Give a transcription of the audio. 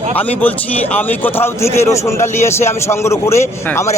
আমি বলছি, আমি কোথাও থেকে রসুনটা নিয়ে এসে আমি সংগ্রহ করে আমার।